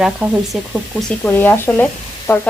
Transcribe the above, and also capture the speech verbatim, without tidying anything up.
রাখা হয়েছে খুব কুচি করে। আসলে তরকারি।